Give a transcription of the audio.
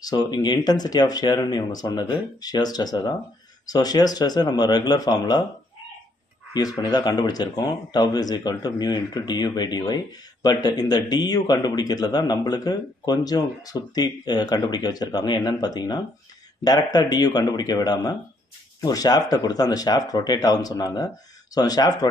So இங்கே intensity of ஷியர்னு இவங்க சொன்னது ஷியர் ஸ்ட்ரெஸ்ஸை தான். ஸோ ஷியர் ஸ்ட்ரெஸ்ஸை நம்ம regular formula use பண்ணி தான் கண்டுபிடிச்சிருக்கோம். Tau is equal to mu into du by dy. But இந்த டியூ கண்டுபிடிக்கிறதுல தான் நம்மளுக்கு கொஞ்சம் சுற்றி கண்டுபிடிக்க வச்சுருக்காங்க. என்னன்னு பார்த்தீங்கன்னா, டேரெக்டாக டியூ கண்டுபிடிக்க விடாமல் ஒரு ஷாஃப்ட்டை கொடுத்து அந்த ஷாஃப்ட் ரொட்டேட் ஆகும்னு சொன்னாங்க. ஸோ அந்த ஷாஃப்ட்